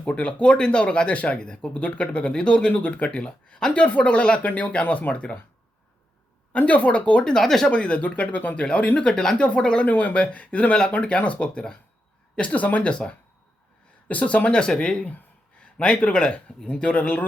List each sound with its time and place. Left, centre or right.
0.0 s speech: left
6.5 s speech: left
7.3 s speech: centre
7.7 s speech: left
9.8 s speech: left